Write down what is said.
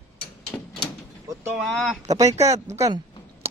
Betul ah. Tak ikat, bukan.